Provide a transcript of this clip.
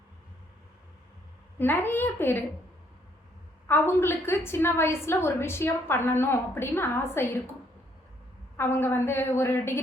நிறைய பேர் அவங்களுக்கு சின்ன வயசில் ஒரு விஷயம் பண்ணணும் அப்படின்னு ஆசை இருக்கும். அவங்க வந்து ஒரு டிகிரி.